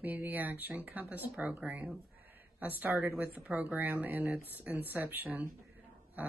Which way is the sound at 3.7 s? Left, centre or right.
Right.